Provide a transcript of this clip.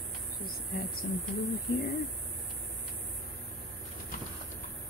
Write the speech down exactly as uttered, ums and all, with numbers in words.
Just add some glue here.